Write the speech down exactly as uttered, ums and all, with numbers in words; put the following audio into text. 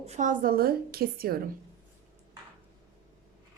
Fazlalığı kesiyorum.